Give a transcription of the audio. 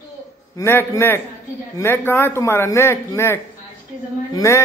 नेक नेक नेक कहाँ है तुम्हारा? नेक नेक नेक।